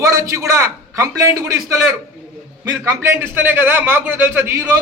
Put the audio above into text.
ఎవరు వచ్చి కూడా కంప్లైంట్ కూడా ఇస్తలేరు. మీరు కంప్లైంట్ ఇస్తేనే కదా మాకు కూడా తెలుస్తుంది. ఈ రోజు.